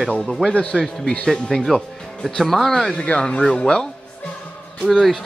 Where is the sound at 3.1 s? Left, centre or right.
Left.